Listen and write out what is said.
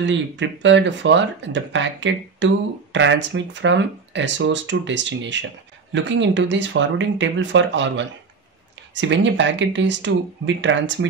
Prepared for the packet to transmit from a source to destination. Looking into this forwarding table for R1. See, when a packet is to be transmitted